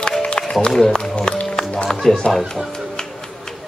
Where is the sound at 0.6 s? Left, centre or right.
Left.